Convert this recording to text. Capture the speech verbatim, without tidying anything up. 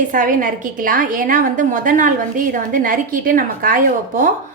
சைஸாகவே நறுக்கிக்கலாம். ஏன்னா வந்து மொதல் நாள் வந்து இதை வந்து நறுக்கிட்டு நம்ம காய வைப்போம்.